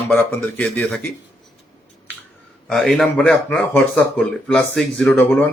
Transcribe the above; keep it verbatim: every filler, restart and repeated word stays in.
Number আপনাদেরকে দিয়ে থাকি। আহ, এই নাম্বারে আপনারা হোয়াটসঅ্যাপ করলে plus six zero double one.